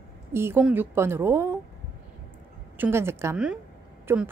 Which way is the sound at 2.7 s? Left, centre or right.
Centre.